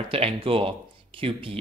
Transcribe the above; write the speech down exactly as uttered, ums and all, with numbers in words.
Angle of Q P.